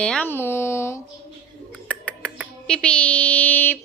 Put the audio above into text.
আম্মু, পিপি।